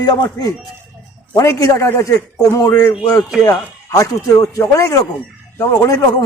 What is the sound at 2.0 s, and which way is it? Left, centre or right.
Speech, left.